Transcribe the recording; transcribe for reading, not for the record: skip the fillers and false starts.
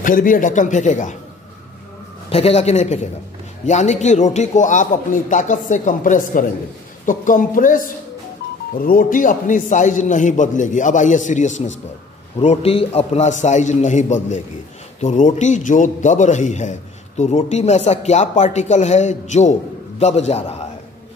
फिर भी ये ढक्कन फेंकेगा, फेंकेगा कि नहीं फेंकेगा? यानी कि रोटी को आप अपनी ताकत से कंप्रेस करेंगे तो कंप्रेस रोटी अपनी साइज नहीं बदलेगी। अब आइए सीरियसनेस पर, रोटी अपना साइज नहीं बदलेगी। तो रोटी जो दब रही है, तो रोटी में ऐसा क्या पार्टिकल है जो दब जा रहा है?